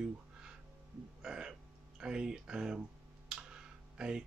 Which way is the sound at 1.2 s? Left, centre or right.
Centre.